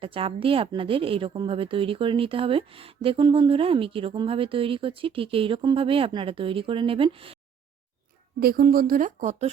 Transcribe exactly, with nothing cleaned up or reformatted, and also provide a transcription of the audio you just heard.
চাপ দিয়ে আপনাদের এইরকমভাবে তৈরি করে নিতে হবে। দেখুন বন্ধুরা, আমি কীরকমভাবে তৈরি করছি, ঠিক এইরকমভাবেই আপনারা তৈরি করে নেবেন। দেখুন বন্ধুরা, কত।